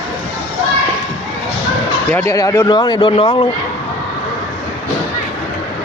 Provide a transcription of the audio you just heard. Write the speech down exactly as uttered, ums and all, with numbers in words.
เดี๋ยวเดี๋ยวเดี๋ยวโดนน้องเนี่ยโดนน้องลง